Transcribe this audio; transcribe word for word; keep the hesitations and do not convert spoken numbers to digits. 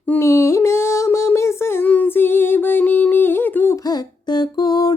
నీ నామమే సంజీవని నీదు భక్త.